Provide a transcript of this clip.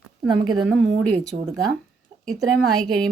നമുക്കിതൊന്ന് മൂടി വെച്ച് കൊടുക്കാം. ഇത്രയും ആയി കഴിയുമ്പോൾ.